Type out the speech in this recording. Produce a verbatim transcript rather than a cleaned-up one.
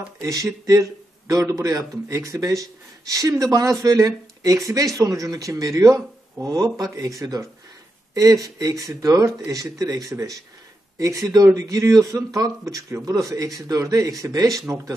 Eşittir. dördü buraya attım. Eksi beş. Şimdi bana söyle. Eksi beş sonucunu kim veriyor? Hop bak eksi dört. F eksi dört eşittir eksi beş. Eksi dördü giriyorsun. Tak bu çıkıyor. Burası eksi dörde eksi beş noktası.